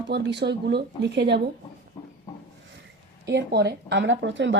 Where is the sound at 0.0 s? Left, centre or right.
Right.